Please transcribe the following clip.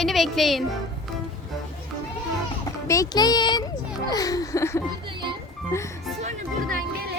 Beni bekleyin. Bekleyin. Sonra buradan gelin.